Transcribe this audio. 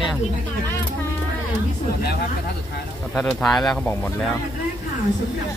เนี่ย แล้วครับกระทะสุดท้ายแล้ว กระทะสุดท้ายแล้วเขาบอกหมดแล้ว แรกค่ะสำหรับ